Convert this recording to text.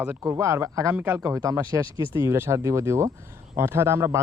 Budget করব। আর আগামীকালকে হয়তো আমরা শেষ কিস্তি ইউরিয়া সার দিব। অর্থাৎ আমরা।